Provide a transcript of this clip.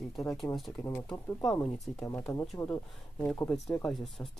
いただきましたけども、トップパームについてはまた後ほど、個別で解説させて。